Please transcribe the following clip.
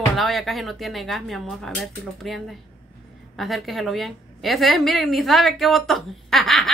Volado ya casi no tiene gas, mi amor. A ver si lo prende. Acérqueselo bien. Ese es, miren, ni sabe qué botón.